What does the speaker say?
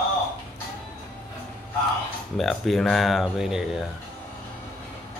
Mẹ Pina với lại.